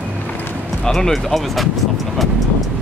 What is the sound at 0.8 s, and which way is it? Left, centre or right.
Speech, centre.